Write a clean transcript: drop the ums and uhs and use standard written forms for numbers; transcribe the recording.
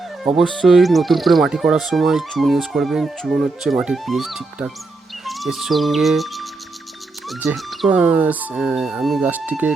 অবশ্যই নতুন করে মাটি করার সময় চুন ইউজ করবেন। চুন হচ্ছে মাটির পিএইচ ঠিকঠাক। এর সঙ্গে যেহেতু আমি গাছটিকে।